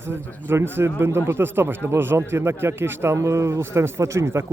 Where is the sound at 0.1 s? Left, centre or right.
Right.